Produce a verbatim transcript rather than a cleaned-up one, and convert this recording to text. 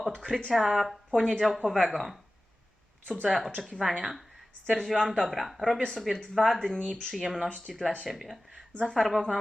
Odkrycia poniedziałkowego, cudze oczekiwania, stwierdziłam, dobra, robię sobie dwa dni przyjemności dla siebie. Zafarbowałam.